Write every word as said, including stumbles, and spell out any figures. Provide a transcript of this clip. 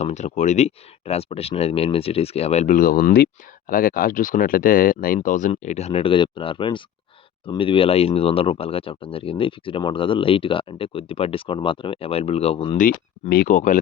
సంబంధించిన కోడిది. ట్రాన్స్పోర్టేషన్ అనేది main main సిటీస్కి అవైలబుల్గా ఉంది. అలాగే కాస్ట్ చూసుకున్నట్లయితే nine thousand eight హండ్రెడ్గా చెప్తున్నారు ఫ్రెండ్స్. తొమ్మిది వేల ఎనిమిది వందల రూపాయలుగా చెప్పడం జరిగింది. ఫిక్స్డ్ అమౌంట్ కాదు, లైట్గా అంటే కొద్దిపాటి డిస్కౌంట్ మాత్రమే అవైలబుల్గా ఉంది. మీకు ఒకవేళ.